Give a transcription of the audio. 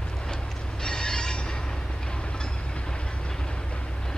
(no speech)